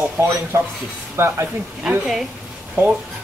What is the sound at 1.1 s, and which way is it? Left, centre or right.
Speech, right.